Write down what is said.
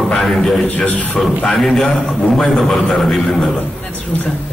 Pan India, it's just for pan India. ಮುಂಬೈಯಿಂದ ಬರ್ತಾ ಇರೋದು, ಇಲ್ಲಿಂದಲ್ಲ. That's true, sir.